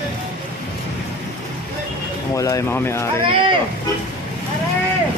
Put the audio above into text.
Wala yung mga may-ari nito.